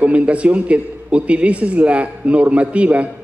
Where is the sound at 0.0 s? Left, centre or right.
Right.